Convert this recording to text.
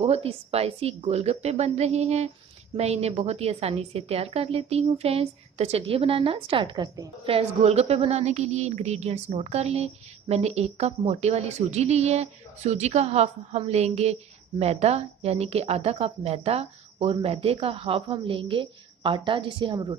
बहुत ही स्पाइसी गोलगप्पे बन रहे हैं। मैं इन्हें बहुत ही आसानी से तैयार कर लेती हूँ फ्रेंड्स। तो चलिए बनाना स्टार्ट करते हैं। फ्रेंड्स, गोलगप्पे बनाने के लिए इंग्रेडिएंट्स नोट कर लें। मैंने 1 कप मोटे वाली सूजी ली है। सूजी का हाफ हम लेंगे मैदा, यानी कि आधा कप मैदा, और मैदे का हाफ हम लेंगे आटा, जिसे हम रोटी।